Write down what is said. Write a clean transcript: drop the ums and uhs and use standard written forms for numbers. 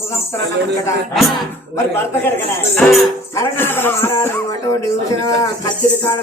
మరి భర్త కనుకనే కరుణాకర మహారాజు అటువంటి చూసిన కచ్చిరి కాడ.